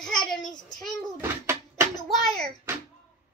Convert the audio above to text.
Head and he's tangled in the wire.